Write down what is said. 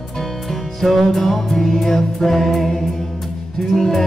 So don't be afraid to let.